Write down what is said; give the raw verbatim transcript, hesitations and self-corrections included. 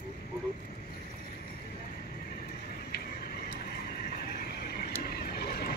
ఇప్పుడు.